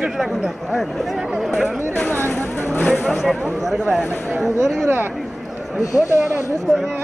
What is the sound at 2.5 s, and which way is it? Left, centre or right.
Vehicle, left.